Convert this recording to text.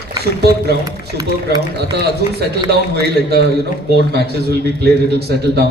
Super ground, super ground. आता अजून settle down होईल एकदा, more matches will be played, it will settle down.